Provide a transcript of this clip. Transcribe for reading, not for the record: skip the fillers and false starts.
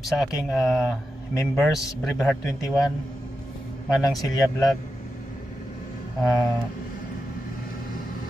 Sa aking members, Braveheart 21, Manang Silya Vlog,